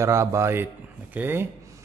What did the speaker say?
Oke.